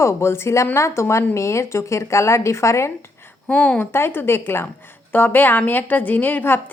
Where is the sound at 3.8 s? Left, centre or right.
Left.